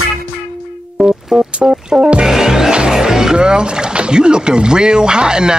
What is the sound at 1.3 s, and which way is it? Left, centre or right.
Music, right.